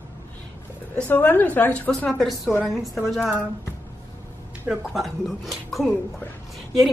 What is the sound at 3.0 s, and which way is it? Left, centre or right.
Speech, centre.